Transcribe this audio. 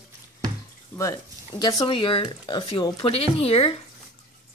But get some of your fuel, put it in here.